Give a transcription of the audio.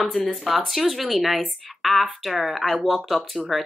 Comes in this box. She was really nice after I walked up to her.